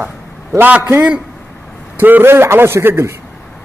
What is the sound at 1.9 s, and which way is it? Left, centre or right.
A man's voice, right.